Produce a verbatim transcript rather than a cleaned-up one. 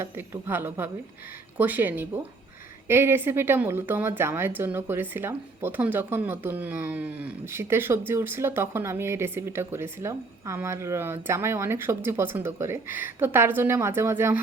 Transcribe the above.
একটু ভালোভাবে কষিয়ে নিব। এই রেসিপিটা মূলত আমার জামাইয়ের জন্য করেছিলাম। প্রথম যখন নতুন শীতের সবজি উঠছিল তখন আমি এই রেসিপিটা করেছিলাম। আমার জামাই অনেক সবজি পছন্দ করে, তো তার জন্য মাঝে মাঝে আমার।